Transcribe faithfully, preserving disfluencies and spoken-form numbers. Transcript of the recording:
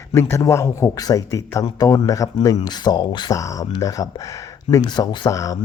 หนึ่งธันวาหกหกสถิติตั้งต้นนะครับ หนึ่ง สอง สาม นะครับ หนึ่ง สอง สาม